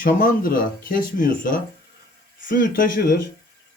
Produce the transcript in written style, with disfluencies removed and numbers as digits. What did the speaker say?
Şamandıra kesmiyorsa suyu taşırır.